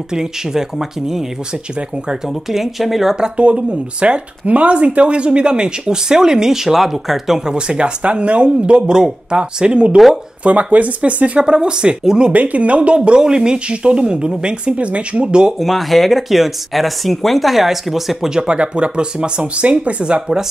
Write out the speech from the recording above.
O cliente tiver com a maquininha e você tiver com o cartão do cliente, é melhor para todo mundo, certo? Mas então, resumidamente, o seu limite lá do cartão para você gastar não dobrou, tá? Se ele mudou, foi uma coisa específica para você. O Nubank não dobrou o limite de todo mundo. O Nubank simplesmente mudou uma regra que antes era R$ 50 que você podia pagar por aproximação sem precisar pôr a